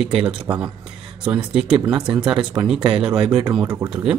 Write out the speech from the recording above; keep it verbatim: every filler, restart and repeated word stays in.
கையில் வச்சுருப்பாங்க. ஸோ இந்த ஸ்டிக் எப்படின்னா சென்சாரைஸ் பண்ணி கையில் ஒரு வைப்ரேட்டர் மோட்டர் கொடுத்துருக்கு.